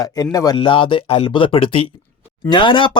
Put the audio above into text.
എന്നെ വല്ലാതെ അത്ഭുതപ്പെടുത്തി. ഞാൻ ആ